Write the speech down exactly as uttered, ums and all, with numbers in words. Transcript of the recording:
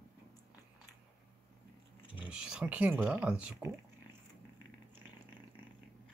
이거 씨, 삼키는 거야? 안 씹고?